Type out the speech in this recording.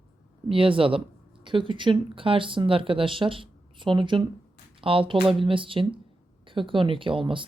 Yazalım. Kök 3'ün karşısında arkadaşlar sonucun 6 olabilmesi için kök 12 olması.